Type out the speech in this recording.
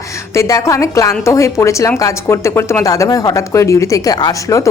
তো দেখো আমি ক্লান্ত হয়ে পড়েছিলাম কাজ করতে করতে, তোমার দাদাভাই হঠাৎ করে ডিউটি থেকে আসলো। তো।